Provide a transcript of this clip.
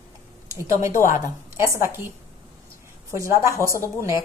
E também doada. Essa daqui foi de lá da roça do boneco.